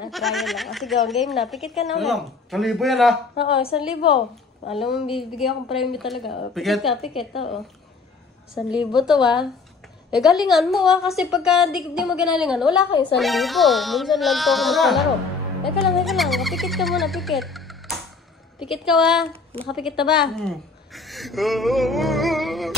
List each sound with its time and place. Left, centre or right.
0.1 s speech: centre
3.3 s a woman's voice: centre
5.1 s speech: centre
8.6 s speech: centre